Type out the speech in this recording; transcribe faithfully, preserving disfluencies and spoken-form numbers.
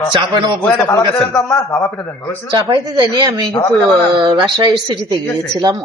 চাঁপাইনবাবগঞ্জ কখনো গেছেন? চাপাইতে যাইনি আমি, কিন্তু রাজশাহী সিটিতে গিয়েছিলাম।